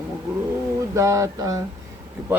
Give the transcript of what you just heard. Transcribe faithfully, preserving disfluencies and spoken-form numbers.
গুরু দাতা। কৃপা।